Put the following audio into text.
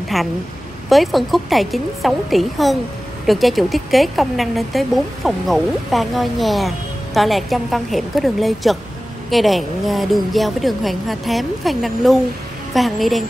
Thạnh với phân khúc tài chính 6 tỷ hơn, được gia chủ thiết kế công năng lên tới 4 phòng ngủ và ngôi nhà tọa lạc trong con hẻm có đường Lê Trực, ngay đoạn đường giao với đường Hoàng Hoa Thám, Phan Đăng Lưu, và Hằng Ni đang.